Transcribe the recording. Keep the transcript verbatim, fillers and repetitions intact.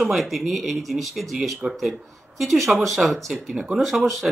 সময় তিনি এই জিনিসকে জিজ্ঞেস করতেন, কিছু সমস্যা হচ্ছে কিনা, কোনো সমস্যা।